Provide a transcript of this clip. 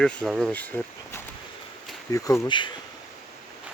Görüyorsunuz arkadaşlar, hep yıkılmış.